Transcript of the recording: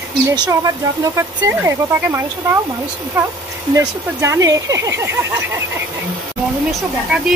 মেশো আবার যত্ন করছে, একতাকে মাংস দাও মাংস দাও, মেশো তো জানে। বড় মেশো বকা দিয়ে।